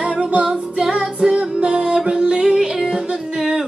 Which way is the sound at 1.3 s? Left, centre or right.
Right.